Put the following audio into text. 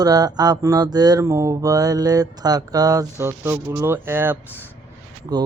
আপনাদের মোবাইলে থাকা যতগুলো অ্যাপস।